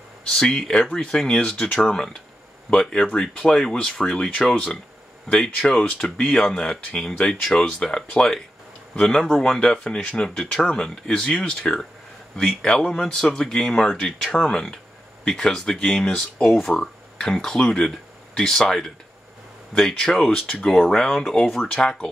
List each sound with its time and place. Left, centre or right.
0.3 s speech: centre